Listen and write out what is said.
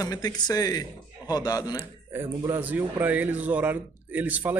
Também tem que ser rodado, né? É, no Brasil, para eles, os horários, eles falam.